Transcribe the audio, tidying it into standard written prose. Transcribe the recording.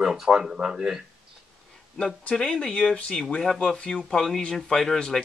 I'm fighting at the moment, yeah. Now, today in the UFC, we have a few Polynesian fighters like